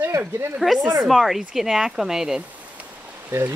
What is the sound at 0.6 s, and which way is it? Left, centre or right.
Speech, centre.